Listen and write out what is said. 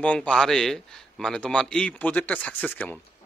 পাহাড়ে মানে তোমার এই প্রজেক্টটা সাকসেস কেমন?